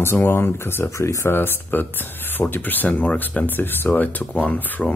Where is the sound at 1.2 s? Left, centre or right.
Left.